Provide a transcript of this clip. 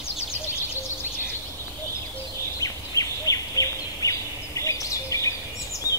(no speech)